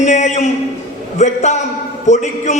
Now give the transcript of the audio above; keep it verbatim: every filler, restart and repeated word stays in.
െയും വെട്ടാം പൊടിക്കും.